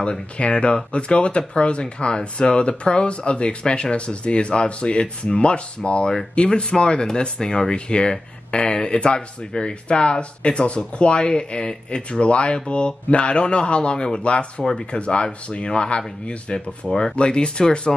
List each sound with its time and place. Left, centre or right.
0.4 s speech: left
17.1 s speech: left